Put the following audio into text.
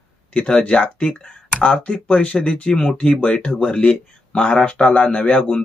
तिथं जागतिक आर्थिक परिषदेची मोठी बैठक भरली. महाराष्ट्राला नव्या.